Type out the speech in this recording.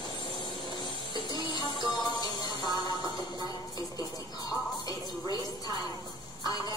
The day has gone in Havana, but the night is getting hot. It's race time. I